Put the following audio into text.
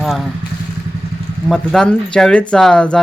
हां, मतदान ज्यावेळेस.